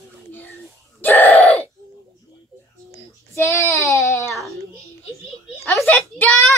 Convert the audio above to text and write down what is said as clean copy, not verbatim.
C. I'm sit down.